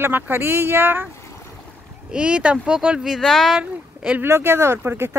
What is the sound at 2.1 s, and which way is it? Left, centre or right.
Speech, centre.